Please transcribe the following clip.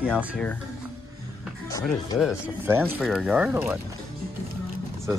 Anything else here? What is this? A fence for your yard or what? It says